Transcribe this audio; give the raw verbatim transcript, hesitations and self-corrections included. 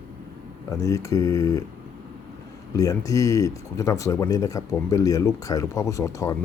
อันนี้คือ เหรียญที่ผมจะนำเสนอวันนี้นะครับ ผมเป็นเหรียญรูปไข่หลวงพ่อพุทธโสธร